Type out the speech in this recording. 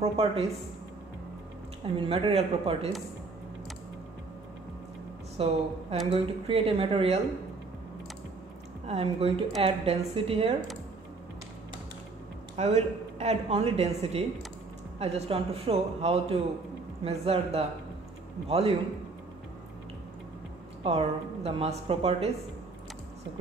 Properties, I mean material properties. So I am going to create a material. I am going to add density here. I will add only density. I just want to show how to measure the volume or the mass properties. So